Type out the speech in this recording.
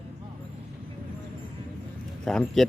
37